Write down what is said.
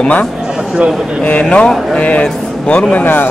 Ενώ μπορούμε να